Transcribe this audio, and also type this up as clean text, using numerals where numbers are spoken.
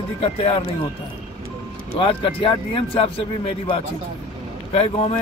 का तैयार नहीं होता है। तो आज कटिहार डीएम साहब से भी मेरी बातचीत हुई, कई गाँव में।